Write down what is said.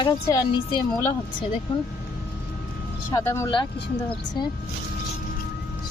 হচ্ছে আর নিচে মূলা হচ্ছে, দেখুন সাদা মূলা কি সুন্দর হচ্ছে।